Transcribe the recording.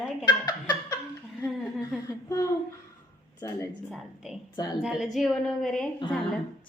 आहे का नाही? चालायचं. चालतंय. चालतंय. झालं जेवण वगैरे झालं.